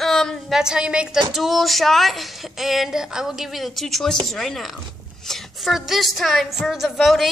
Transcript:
That's how you make the dual shot, and I will give you the two choices right now. For this time, for the voting.